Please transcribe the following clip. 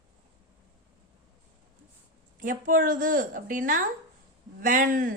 எப்பொழுது அப்படின்னா வென்.